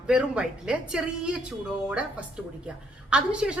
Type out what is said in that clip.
വെറും വയറ്റില് ചെറിയ ചൂടോടെ ഫസ്റ്റ് കുടിക്കുക. അതിനുശേഷം.